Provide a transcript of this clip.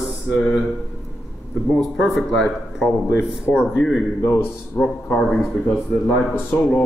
The most perfect light probably for viewing those rock carvings, because the light was so low.